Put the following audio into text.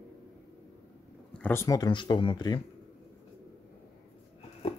Рассмотрим, что внутри.